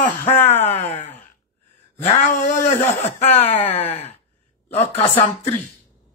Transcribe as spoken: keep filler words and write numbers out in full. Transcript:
Lọ ka Psalm three.